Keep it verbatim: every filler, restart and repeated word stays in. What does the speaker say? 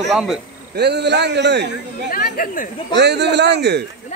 பாம்பு. இது விலாங்கு, இது விலாங்கு.